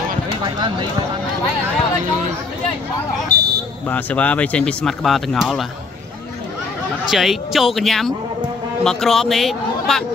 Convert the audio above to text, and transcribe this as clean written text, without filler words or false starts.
បាទសេវាវាចេញពីស្មាត់ក្បាលតងោលបាទជ័យចូលកញ្ញាំមកក្របនេះបាក់។